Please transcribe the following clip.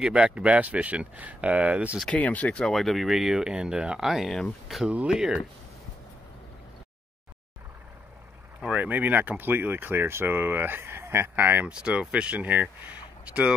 Get back to bass fishing. This is KM6LYW Radio, and I am clear. All right, maybe not completely clear, so I am still fishing here. Still